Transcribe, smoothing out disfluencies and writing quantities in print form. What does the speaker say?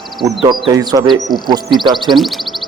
উদ্যোক্তা হিসাবে উপস্থিত আছেন।